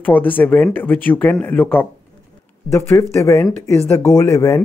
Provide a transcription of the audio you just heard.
For this event, which you can look up. The fifth event is the goal event.